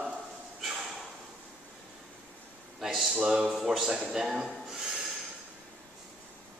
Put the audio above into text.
Nice slow 4-second down.